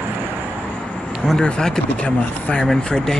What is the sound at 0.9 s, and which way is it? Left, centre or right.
Vehicle, centre.